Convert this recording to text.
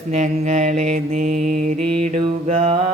ഞങ്ങളെ നേരിടുക.